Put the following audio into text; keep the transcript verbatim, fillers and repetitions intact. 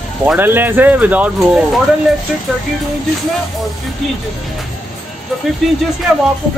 Borderless है without वो? Borderless से thirty two inches में और फिफ्टी इंचेस में। जो फिफ्टी इंचेस के है वो आपको।